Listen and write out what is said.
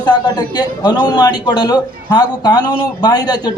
ಸಾಗಾಟಕ್ಕೆ ಅನುವು ಮಾಡಿಕೊಡಲು ಹಾಗೂ ಕಾನೂನು ಬಾಹಿರ.